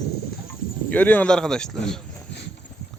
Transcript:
Görüyorsunuz arkadaşlar.